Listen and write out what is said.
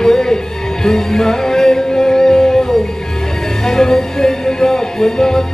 Way, prove my love. I don't think the rock will not.